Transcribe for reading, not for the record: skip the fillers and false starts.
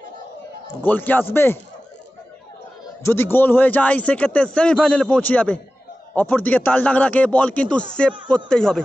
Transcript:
গোল কি আসবে? যদি গোল হয়ে যায় সেক্ষেত্রে সেমিফাইনালে পৌঁছে যাবে। অপরদিকে তালডাংরাকে বল কিন্তু সেভ করতেই হবে।